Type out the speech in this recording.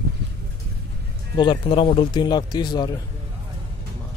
2015 model, 3,30,000।